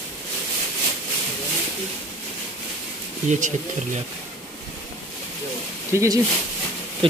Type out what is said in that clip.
ये 76 लाख। ठीक है जी। तो।